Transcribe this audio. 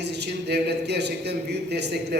için devlet gerçekten büyük destekler.